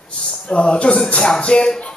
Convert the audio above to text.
就是抢先。